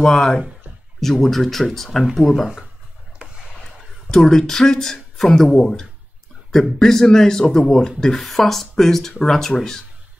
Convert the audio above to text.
Why you would retreat and pull back. To retreat from the world, the busyness of the world, the fast-paced rat race.